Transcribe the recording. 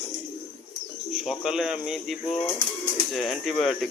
সকালে আমি দিব এই যে অ্যান্টিবায়োটিক।